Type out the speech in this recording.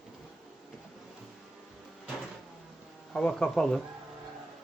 Hava kapalı.